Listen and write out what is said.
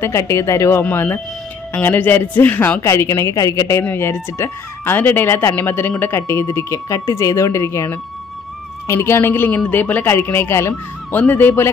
Cut ചെയ്ത് തരുമോ അമ്മ എന്ന്. അങ്ങനെ വിചാരിച്ച് അവൻ കഴിക്കണമെങ്കിൽ കഴിക്കട്ടെ എന്ന് വിചാരിച്ചിട്ട് അതിന്റെ ഇടയിൽ ആ തണ്ണിമത്തനും കൂടെ കട്ട് ചെയ്തുകൊണ്ടിരിക്കുകയാണ്. എനിക്കാണെങ്കിൽ ഇങ്ങനെ ഇതേപോലെ കഴിക്കണേക്കാളും ഒന്ന് ഇതേപോലെ.